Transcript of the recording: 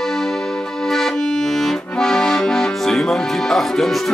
Seemann, gib acht, dein